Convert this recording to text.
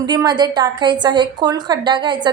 कुंडीमध्ये टाकायचं आहे. खोल खड्डा घ्यायचा.